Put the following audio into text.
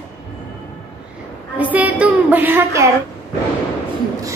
वैसे तुम बना क्या रहे?